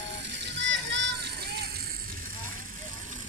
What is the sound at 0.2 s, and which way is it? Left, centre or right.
Music, right.